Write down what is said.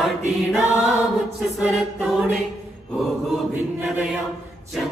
വാഴ്ത്തിടാം ഉച്ചസ്വരത്തോടെ, ഓഹോ ഭിന്നതയാം.